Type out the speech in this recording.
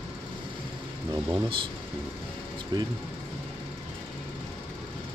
No bonus. Speed.